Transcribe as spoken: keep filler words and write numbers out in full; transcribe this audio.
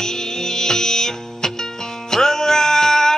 From right.